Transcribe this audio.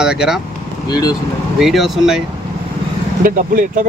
దగ్గర వీడియోస్ ఉన్నాయి. అంటే డబ్బులు ఎట్లా?